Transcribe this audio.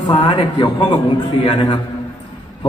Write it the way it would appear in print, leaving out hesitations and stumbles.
ฟ้าเนี่ยเกี่ยวข้องกับวงเคลียร์นะครับ